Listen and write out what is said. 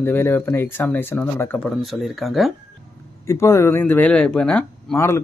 இந்த வேலைவாய்ப்பான எக்ஸாமினேஷன் வந்து நடக்கப்படும்னு சொல்லியிருக்காங்க. இப்போ வந்து இந்த வேலைவாய்ப்பான மாடல்.